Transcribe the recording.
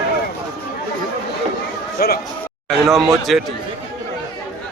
চলো। 1 নম্বর জেটি।